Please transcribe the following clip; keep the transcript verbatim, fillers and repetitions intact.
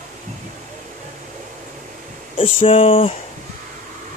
So.